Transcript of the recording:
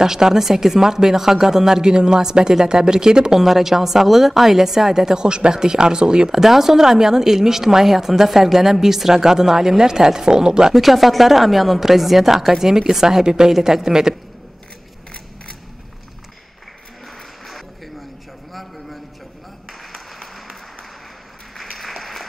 Əməkdaşlarını 8 mart Beynəlxalq Qadınlar Günü münasibətilə təbrik edib, onlara can sağlığı, ailə səadəti, xoşbəxtlik arzulayıb. Daha sonra AMİA-nın elmi ictimai həyatında fərqlənən bir sıra qadın alimlər təltif olunublar. Mükafatları AMİA-nın prezidenti akademik İsa Həbibbəyli təqdim edib. Akademiyanın inkişafına, bölmənin inkişafına.